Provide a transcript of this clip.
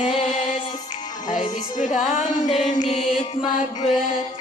I whispered underneath my breath.